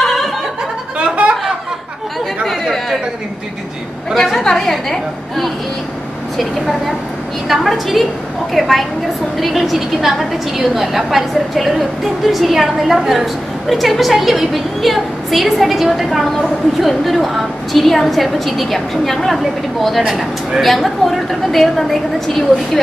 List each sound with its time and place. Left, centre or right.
0.0 s a sound: centre
0.9 s a sound: right
2.4 s chatter: centre
4.1 s a woman's voice: centre
7.4 s a woman's voice: centre
20.0 s a woman's voice: centre